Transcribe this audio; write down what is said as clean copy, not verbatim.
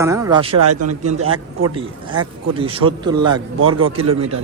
জানেন রাশিয়ার আয়তন কিন্তু 1 কোটি 70 লাখ বর্গ কিলোমিটার।